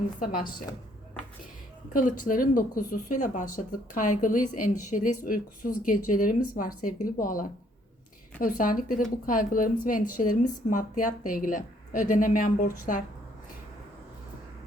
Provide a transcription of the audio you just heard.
Başlayalım. Kılıçların dokuzlusuyla başladık. Kaygılıyız, endişeliyiz, uykusuz gecelerimiz var sevgili boğalar. Özellikle de bu kaygılarımız ve endişelerimiz maddiyatla ilgili. Ödenemeyen borçlar,